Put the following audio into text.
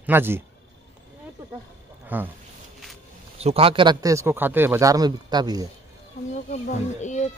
ना जी? नहीं पता। हाँ, सुखा के रखते हैं इसको, खाते हैं, बाजार में बिकता भी है। हम लोग का ये।